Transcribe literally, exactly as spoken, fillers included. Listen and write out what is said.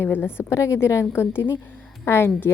ನೀವೆಲ್ಲ ಸೂಪರಾಗಿದ್ದೀರಾ ಅನ್ಕೊತೀನಿ. ಆ್ಯಂಡ್.